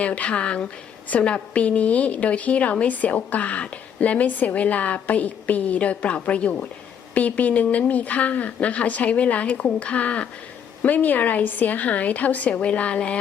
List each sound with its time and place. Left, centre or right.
0.0 s a woman's voice: left